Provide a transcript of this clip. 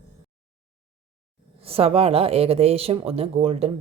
സവാള ഏകദേശം ഒന്ന് ഗോൾഡൻ